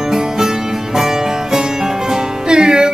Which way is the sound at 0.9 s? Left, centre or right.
Centre.